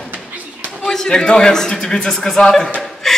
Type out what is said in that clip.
Як довго я хотів тобі це сказати.